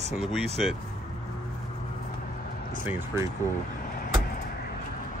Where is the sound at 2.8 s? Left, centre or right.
Centre.